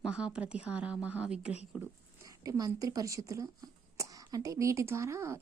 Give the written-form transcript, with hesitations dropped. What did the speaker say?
మహాప్రతిహార, మహావిగ్రహికుడు. అంటే మంత్రి పరిషత్తులు అంటే వీటి ద్వారా.